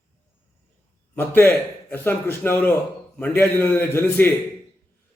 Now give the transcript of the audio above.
ಮತ್ತೆ ಎಸ್.ಎಂ. ಕೃಷ್ಣ ಅವರು ಮಂಡ್ಯ ಜಿಲ್ಲೆಯಲ್ಲಿ ಜನಿಸಿ.